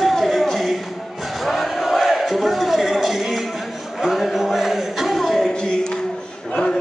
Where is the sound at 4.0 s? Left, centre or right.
Centre.